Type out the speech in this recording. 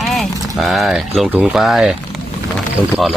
ไป ลงถุงไป ลงถุง